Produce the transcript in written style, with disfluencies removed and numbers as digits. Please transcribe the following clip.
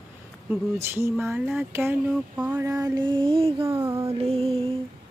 বুঝি মালা কেন পরালে গলে।